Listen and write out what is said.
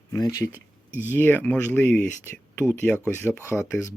Значить, є можливість тут якось запхати.